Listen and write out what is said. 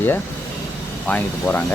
வாங்கிட்டு போகிறாங்க.